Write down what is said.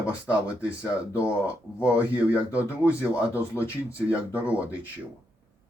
Ставитися до ворогів як до друзів, а до злочинців як до родичів.